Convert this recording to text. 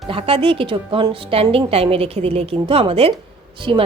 ঢাকা দিয়ে কিছুক্ষণ স্ট্যান্ডিং টাইমে রেখে দিলে কিন্তু আমাদের সিমাই।